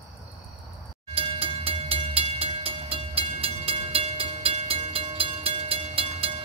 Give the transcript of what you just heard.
(no speech)